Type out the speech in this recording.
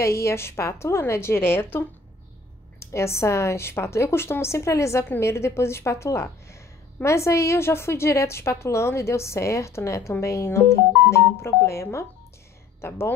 Aí a espátula, né, direto. Essa espátula, eu costumo sempre alisar primeiro e depois espatular. Mas aí eu já fui direto espatulando e deu certo, né? Também não tem nenhum problema, tá bom?